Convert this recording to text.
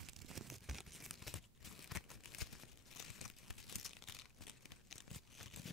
(no speech)